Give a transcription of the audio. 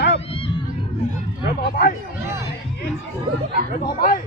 เดินต่อไป เดินต่อไป